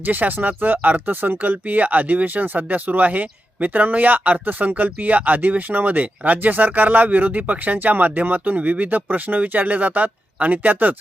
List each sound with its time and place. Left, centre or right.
0.0 s speech: right